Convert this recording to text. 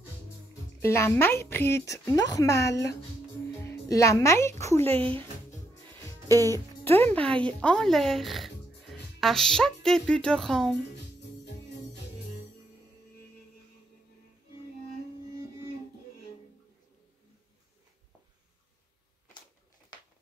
La maille bride normale, la maille coulée et deux mailles en l'air à chaque début de rang.